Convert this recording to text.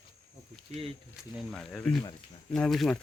ও, 58, 59 মার, এর বেশি মারিস না। না, বেশি মারতাম।